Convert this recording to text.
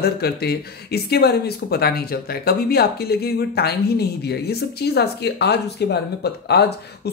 करते हैं, इसके बारे में इसको पता नहीं चलता है। कभी भी आपके लिए हुए टाइम ही नहीं दिया। ये सब चीज आज उसके बारे में आज।